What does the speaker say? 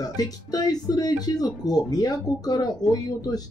敵対する一族を都から追い落とし